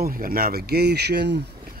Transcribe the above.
You got navigation.